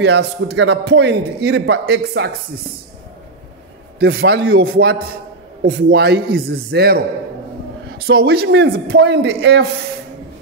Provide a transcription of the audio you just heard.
Obvious kuti kana point iri pa-x axis, the value of what? Of y is 0. So which means point F.